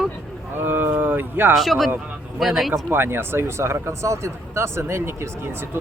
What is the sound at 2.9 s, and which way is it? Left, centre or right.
Speech, right.